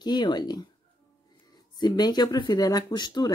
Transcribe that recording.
Aqui, olha. Se bem que eu prefiro ela costurada.